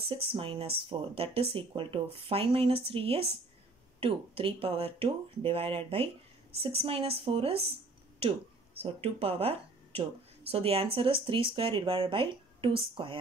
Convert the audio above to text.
6 minus 4, that is equal to 5 minus 3 is 2. 3 power 2 divided by 6 minus 4 is 2. So 2 power 2. So the answer is 3 square divided by 2 square.